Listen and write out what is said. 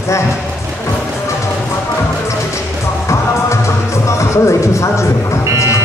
ね。それでは1分30秒かな。